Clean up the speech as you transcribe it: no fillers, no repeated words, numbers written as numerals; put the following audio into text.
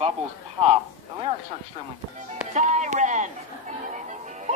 Bubbles pop. The lyrics are extremely Tyrant!